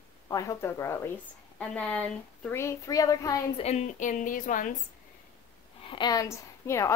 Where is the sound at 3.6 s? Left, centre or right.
Left.